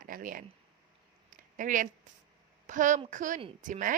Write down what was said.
นักเรียน นักเรียน เพิ่มขึ้นใช่ไหม